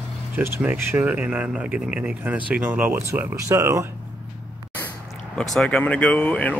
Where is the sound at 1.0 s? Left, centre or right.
Centre; by 3.8 s right.